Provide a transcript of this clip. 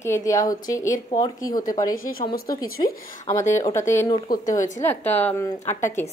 কে দেওয়া হচ্ছে, এরপর কি হতে পারে, সেই সমস্ত কিছুই আমাদের ওটাতে নোট করতে হয়েছিল একটা 8টা কেস।